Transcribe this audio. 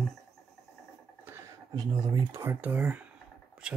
There's another wee part there, which I